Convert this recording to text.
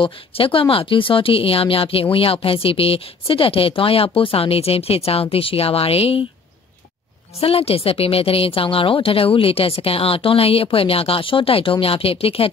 ရပ်ကွက်မှပြူစောတိအင်အားများဖြင့်ဝင်ရောက်ဖမ်းဆီးပြီးစစ်တပ်ထဲတွားရောက်ပို့ဆောင်နေခြင်းဖြစ်ကြောင်းသိရှိရပါသည်။ဆက်လက်တင်ဆက်ပေးမယ့်သတင်းအကြောင်းကတော့တရဦးလေတပ်စခန်းအားတော်လှန်ရေးအဖွဲ့များကရှော့တိုက်ဒုံးများဖြင့်ပစ်ခတ်